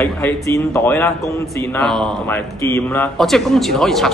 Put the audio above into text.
係箭袋啦、弓箭啦，同埋劍啦。哦，即係弓箭可以拆。